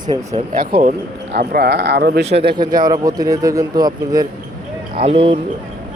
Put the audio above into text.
Same same. এখন আমরা আরও বিষয় দেখেন যে আমরা প্রতিনিয়ত কিন্তু আপনাদের আলুর।